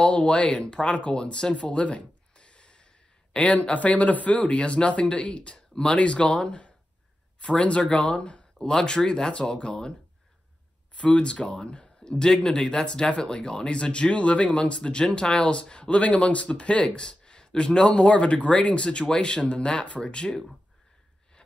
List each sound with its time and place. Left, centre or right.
0.0 s a man's voice: left
11.0 s speech: left
12.1 s speech: centre